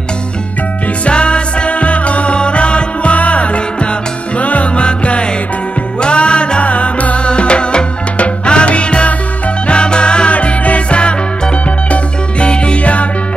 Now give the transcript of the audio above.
Kisah seorang wanita memakai dua nama. Aminah nama di desa, Lydia.